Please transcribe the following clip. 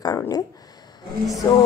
কারণে। সো।